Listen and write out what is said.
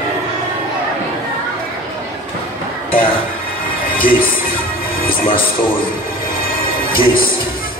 This is my story. This.